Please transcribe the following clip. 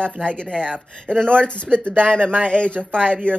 And I get half. And in order to split the dime at my age of 5 years